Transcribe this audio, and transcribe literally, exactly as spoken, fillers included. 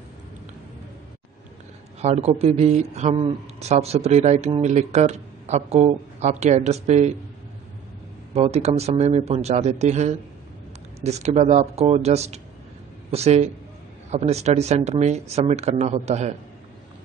Hard copy भी हम साफ़ सुथरी राइटिंग में लिखकर आपको आपके एड्रेस पे बहुत ही कम समय में पहुंचा देते हैं, जिसके बाद आपको जस्ट उसे अपने स्टडी सेंटर में सबमिट करना होता है।